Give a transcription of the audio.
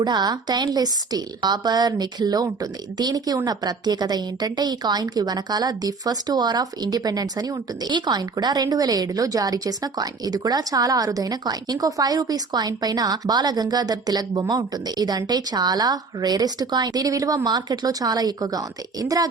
కూడా stainless steel, copper, nickel లో ఉంటుంది. దీనికి ఉన్న ప్రత్యేకత ఏంటంటే ఈ కాయిన్ కి వెనకాల the first war of independence అని ఉంటుంది. ఈ కాయిన్ కూడా 2007లో జారీ చేసిన కాయిన్. ఇది కూడా చాలా అరుదైన కాయిన్. ఇంకో 5 రూపీస్ కాయిన్ పైన బాల గంగాధర్ తిలక్ బొమ్మ ఉంటుంది. ఇదంటే చాలా రేరెస్ట్ కాయిన్. దీని విలువ మార్కెట్ లో చాలా ఎక్కువగా ఉంది. ఇందిరా